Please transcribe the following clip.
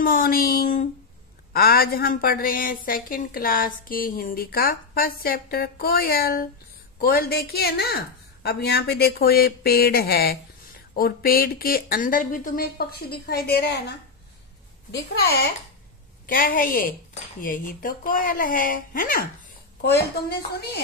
Morning. आज हम पढ़ रहे हैं सेकंड क्लास की हिंदी का फर्स्ट चैप्टर कोयल। कोयल देखिए ना, अब यहाँ पे देखो ये पेड़ है और पेड़ के अंदर भी तुम्हें एक पक्षी दिखाई दे रहा है ना, दिख रहा है? क्या है ये? यही तो कोयल है, है ना? कोयल तुमने सुनी है?